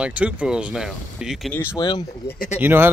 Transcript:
Like two pools now. Can you swim? Yeah. You know how to